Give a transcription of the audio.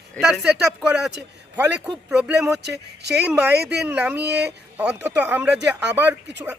তার set up করা আছে, ফলে খুব প্রবলেম হচ্ছে। সেই মায়েদের নামিয়ে অন্তত আমরা যে আবার কিছু।